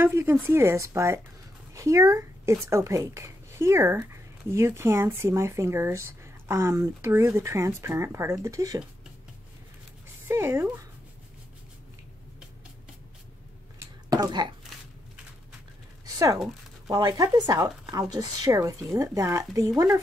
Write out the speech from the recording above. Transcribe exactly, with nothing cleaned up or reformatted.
Know if you can see this, but here it's opaque. Here you can see my fingers um, through the transparent part of the tissue. So, okay. So while I cut this out, I'll just share with you that the wonderful